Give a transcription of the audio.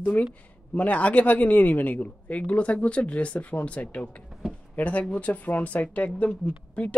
একদমই মানে আগে ভাগে নিয়ে নেবেন এগুলো। এগুলো থাকবে হচ্ছে ড্রেসের ফ্রন্ট সাইডটা। ওকে, এটা থাকবে হচ্ছে ফ্রন্ট সাইডটা একদম পিটা।